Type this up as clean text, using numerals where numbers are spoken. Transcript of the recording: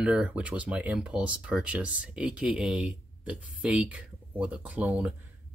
Which was my impulse purchase, aka the fake or the clone.